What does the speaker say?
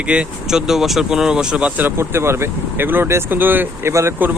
থেকে 14 বছর 15 বছর বাচ্চারা পড়তে পারবে। এগুলোর ড্রেস কিন্তু এবারে করব।